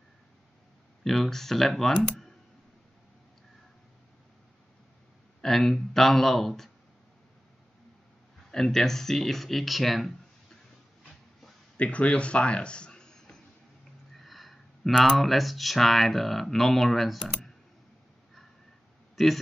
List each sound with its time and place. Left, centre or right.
1.0 s speech: centre
5.4 s speech: centre
8.5 s speech: centre
11.7 s speech: left
14.2 s a sound: centre
15.0 s speech: centre
19.2 s speech: centre